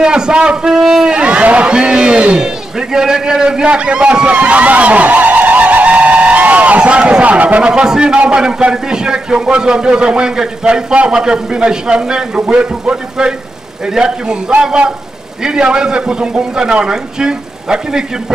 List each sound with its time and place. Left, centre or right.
0.0 s a man's voice: right
1.1 s speech: right
1.7 s speech: right
2.4 s a man's voice: right
3.7 s speech: right
4.4 s vehicle: right
6.8 s speech: right
7.2 s speech: right
7.6 s a man's voice: right
12.4 s a man's voice: right
15.4 s a man's voice: right